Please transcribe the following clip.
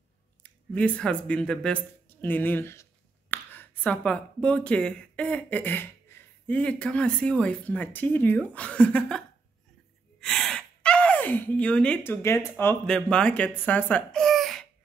This has been the best nini supper. Boke, eh. Hii kama si wife material. You need to get off the market sasa.